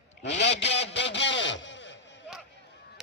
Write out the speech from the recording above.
لگ گیا ڈوگر۔